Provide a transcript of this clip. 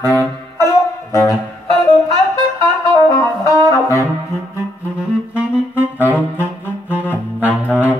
(no speech)